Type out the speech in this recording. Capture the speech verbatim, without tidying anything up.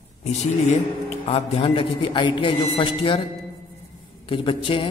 इसीलिए आप ध्यान रखें कि I T I जो फर्स्ट ईयर के बच्चे हैं।